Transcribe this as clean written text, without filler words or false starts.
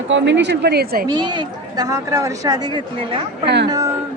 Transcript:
Combination पण हेच आहे. मी एक 10-11 वर्ष आधी घेतलेला, पण.